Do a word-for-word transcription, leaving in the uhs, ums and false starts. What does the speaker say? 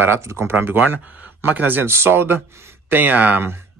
Barato de comprar uma bigorna. Maquinazinha de solda, tem a...